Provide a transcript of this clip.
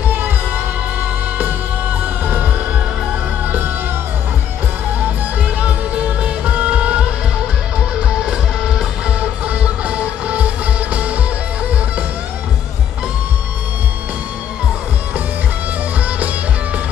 (no speech)